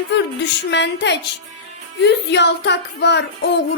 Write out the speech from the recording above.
Mənfur düşmən tək 100 yaltaq var oğru.